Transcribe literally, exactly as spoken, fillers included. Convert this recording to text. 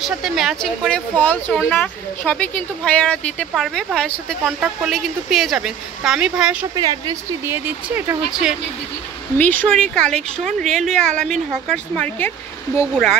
সাথে ম্যাচিং করে ফলস, ওড়না সবই কিন্তু ভাইয়ারা দিতে পারবে। ভাইয়ের সাথে কন্ট্যাক্ট করলে কিন্তু পেয়ে যাবেন। তো আমি ভাইয়ার শপের অ্যাড্রেসটি দিয়ে দিচ্ছি। এটা হচ্ছে মিশরি collection, railway Alamin hawkers market, Bogura.